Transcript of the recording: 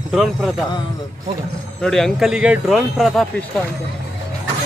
Drone Pratap ನೋಡಿ, ಅಂಕಲಿಗೆ drone Pratap ಇಷ್ಟ ಅಂತ.